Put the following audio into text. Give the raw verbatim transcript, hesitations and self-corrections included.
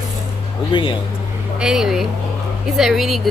We'll bring you out. Anyway, it's a really good.